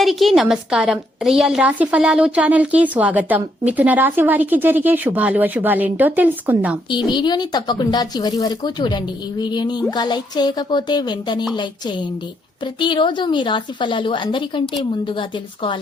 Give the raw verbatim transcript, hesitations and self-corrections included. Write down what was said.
అందరికీ నమస్కారం. రియల్ రాశి ఫలాలు ఛానల్ కి స్వాగతం. మిథున రాశి వారికి జరిగే శుభాలు అశుభాలేంటో తెలుసుకుందాం. ఈ వీడియోని తప్పకుండా చివరి వరకు చూడండి. ఈ వీడియోని ఇంకా లైక్ చేయకపోతే వెంటనే లైక్ చేయండి. ప్రతిరోజు మీ రాశి ఫలాలు అందరికంటే ముందుగా తెలుసుకోవాలి.